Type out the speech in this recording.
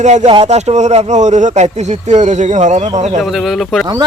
যে 7-8 বছর আপনার হয়ে রয়েছে, কাটতে সিটতে হয়ে রয়েছে, কিন্তু হরানোর মানুষ আছে। আমরা।